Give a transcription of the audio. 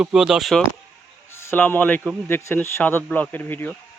প্রিয় দর্শক, আসসালামু আলাইকুম। দেখছেন সাদাত ব্লকের ভিডিও।